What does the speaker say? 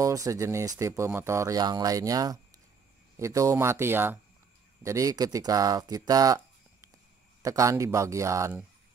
Sejenis tipe motor yang lainnya itu mati ya. Jadi ketika kita tekan di bagian